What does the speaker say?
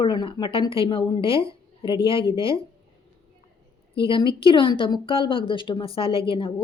Mutton keema ಉಂಡೆ ರೆಡಿಯಾಗಿದೆ. ಈಗ ಮಿಕ್ಕಿರುವಂಥ ಮುಕ್ಕಾಲು ಭಾಗದಷ್ಟು ಮಸಾಲೆಗೆ ನಾವು.